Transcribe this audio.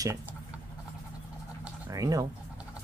I know.